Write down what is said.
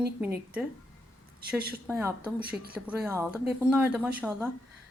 Minik minikti. Şaşırtma yaptım. Bu şekilde buraya aldım ve bunlar da maşallah.